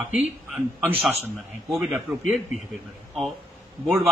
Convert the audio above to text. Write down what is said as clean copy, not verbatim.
बाकी अनुशासन में रहें, Covid appropriate behaviour में रहें। और बोर्ड।